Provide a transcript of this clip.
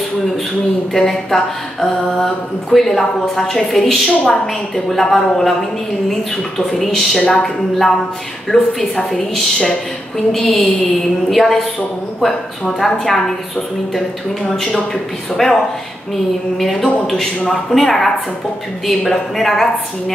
Su internet, quella è la cosa, cioè ferisce ugualmente quella parola, quindi l'insulto ferisce, l'offesa ferisce. Quindi io adesso comunque sono tanti anni che sto su internet, quindi non ci do più peso, però mi rendo conto che ci sono alcune ragazze un po' più deboli, alcune ragazzine.